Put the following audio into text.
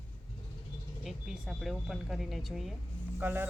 એક પીસ આપણે ઓપન કરીને જોઈએ. કલર.